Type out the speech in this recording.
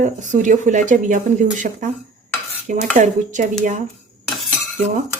सूर्यफुलाच्या बिया पण घेऊ शकता किंवा टरबूजच्या बिया किंवा.